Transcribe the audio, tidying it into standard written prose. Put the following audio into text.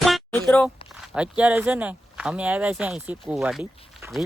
મિત્રો, અત્યારે છે ને અમે આવ્યા છે અહીં ચીકુવાડી.